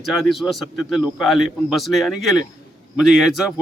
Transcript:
याच्या आधी सुद्धा सत्तेतले लोक आले, पण बसले आणि गेले. म्हणजे यायचं.